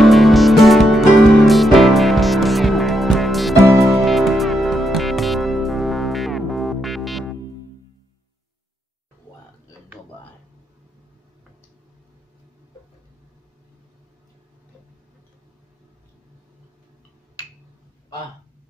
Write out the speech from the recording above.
Wow, there's nobody. Ah.